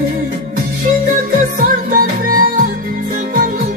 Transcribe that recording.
Și dacă soarta ar vrea să vă.